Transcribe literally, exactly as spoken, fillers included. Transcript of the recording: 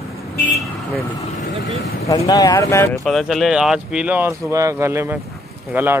नहीं नहीं ठंडा यार, मैं पता चले आज पी लो और सुबह गले में गला।